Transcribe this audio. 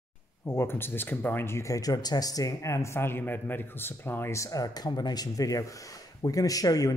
Well, welcome to this combined UK drug testing and ValuMed Medical Supplies combination video. We're going to show you a